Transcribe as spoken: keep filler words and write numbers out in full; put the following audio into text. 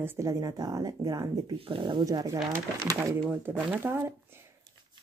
La stella di Natale, grande, piccola, l'avevo già regalata un paio di volte per Natale.